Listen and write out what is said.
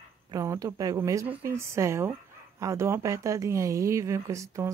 Pronto, eu pego o mesmo pincel, dou uma apertadinha aí, venho com esse tom.